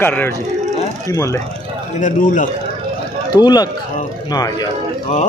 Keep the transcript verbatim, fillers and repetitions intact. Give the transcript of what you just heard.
कर रहे हो जी? की मुल्ल है? इधर दो लाख। दो लाख? ना यार। हाँ।